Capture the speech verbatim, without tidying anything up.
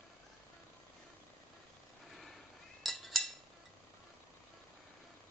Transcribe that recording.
(no speech)